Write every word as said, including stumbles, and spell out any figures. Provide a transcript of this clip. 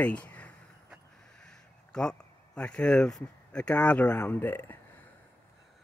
Got like a, a guard around it.